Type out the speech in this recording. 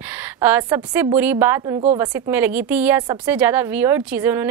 सबसे बुरी बात उनको वसीयत में लगी थी या सबसे ज़्यादा वियर्ड चीज़ें उन्होंने।